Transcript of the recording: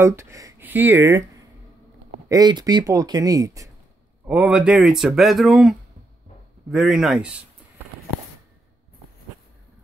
Here, 8 people can eat. Over there it's a bedroom. Very nice.